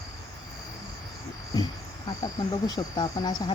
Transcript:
आता आपण बघू शकतो, आपण अशा.